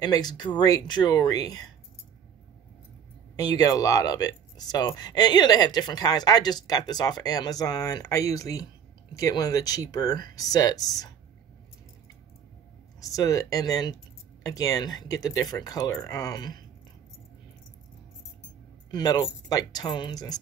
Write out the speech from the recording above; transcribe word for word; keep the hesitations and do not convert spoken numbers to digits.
It makes great jewelry, and you get a lot of it. So, and you know, they have different kinds. I just got this off of Amazon. I usually get one of the cheaper sets. So, and then again, get the different color, um, metal like tones and stuff.